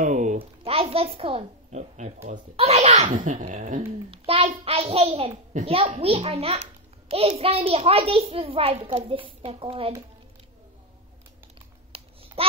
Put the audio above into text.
Oh. Guys, let's kill him. Oh, I paused it. Oh my god! Guys, I hate him. You know, we are not... It is going to be a hard day to survive because this knucklehead.